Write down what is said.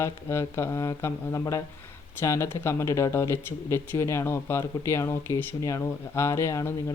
നമ്മുടെ ചാനലത്തെ കമൻറ്റ് ഇടുക കേട്ടോ. ലച്ചുവിനെയാണോ, പാറുക്കുട്ടിയാണോ, കേശുവിനെയാണോ, ആരെയാണ് നിങ്ങൾ?